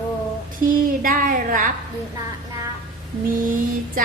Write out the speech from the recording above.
ที่ได้รับ Di mana มีใ